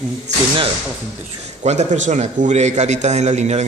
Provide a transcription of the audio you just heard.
Sin nada. Estamos sin techo. ¿Cuántas personas cubre Cáritas en La Línea ahora mismo?